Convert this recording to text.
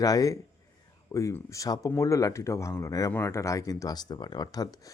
রায়ে ওই সাপও মরল লাঠিটাও ভাঙলো না, এমন একটা রায় কিন্তু আসতে পারে। অর্থাৎ।